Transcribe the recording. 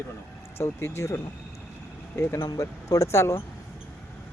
3409. एक नंबर. थोडं चालवा.